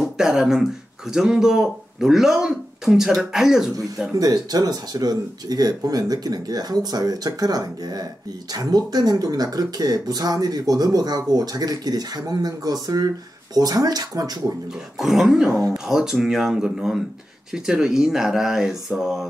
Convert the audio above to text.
없다라는 그 정도 놀라운 통찰을 알려주고 있다는 거죠. 근데 저는 사실은 이게 보면 느끼는 게 한국 사회의 적폐라는 게 이 잘못된 행동이나 그렇게 무사한 일이고 넘어가고 자기들끼리 해먹는 것을 보상을 자꾸만 주고 있는 것 같아요. 그럼요. 더 중요한 거는 실제로 이 나라에서